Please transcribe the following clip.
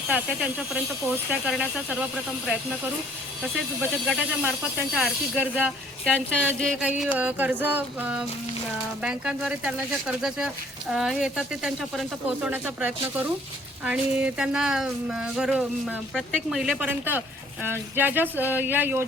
त्या त्यांच्यापर्यंत पोहोचत्या करण्याचा सर्वप्रथम प्रयत्न करू. तसेच बचत गटाच्या मार्फत त्यांच्या आर्थिक गरजा, त्यांच्या जे काही कर्ज बँकांद्वारे त्यांना ज्या कर्जाच्या हे येतात ते त्यांच्यापर्यंत पोहोचवण्याचा प्रयत्न करू आणि त्यांना प्रत्येक महिलेपर्यंत ज्या ज्या या योजना.